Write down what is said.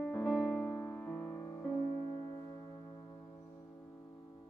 (no speech)